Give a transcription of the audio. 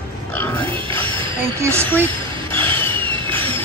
Thank you, Squeak.